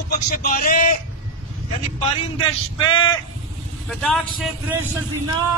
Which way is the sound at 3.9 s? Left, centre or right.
Centre.